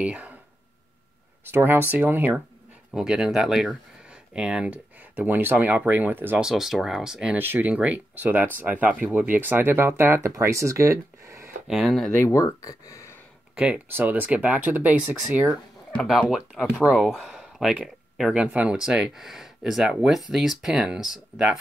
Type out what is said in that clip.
Storehouse seal in here. We'll get into that later. And the one you saw me operating with is also a Storehouse, and it's shooting great. So that's, I thought people would be excited about that. The price is good, and they work. Okay, so let's get back to the basics here about what a pro, like Airgun Fun would say, is that with these pins, that